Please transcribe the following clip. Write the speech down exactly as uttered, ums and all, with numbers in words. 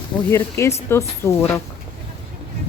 Огірки сто сорок.